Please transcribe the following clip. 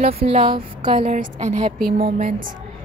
Of love, colors and happy moments.